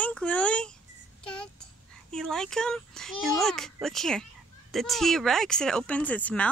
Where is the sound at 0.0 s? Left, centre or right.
Centre.